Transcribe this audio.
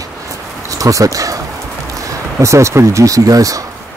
It's perfect. That sounds pretty juicy, guys.